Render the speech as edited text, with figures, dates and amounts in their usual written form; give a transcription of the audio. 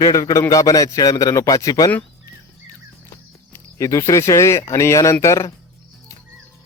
कडून गाभण आहेत शेळ्या मित्रांनो पाचही पण. ही दुसरी शेळी आणि यानंतर.